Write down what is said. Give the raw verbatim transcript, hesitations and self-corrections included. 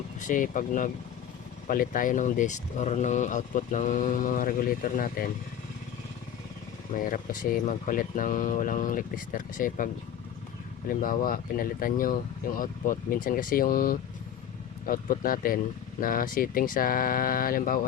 Kasi pag nagpalit tayo ng dist or ng output ng mga regulator natin, mahirap kasi magpalit ng walang leak tester. Kasi pag halimbawa pinalitan nyo yung output, minsan kasi yung output natin na setting sa halimbawa.